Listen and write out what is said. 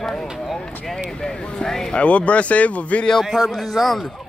Hey, what bruh said for video purposes only.